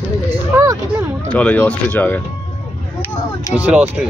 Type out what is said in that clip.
कितने मोटे। चलो ये ऑस्ट्रिच आ गए, दूसरा ऑस्ट्रिच।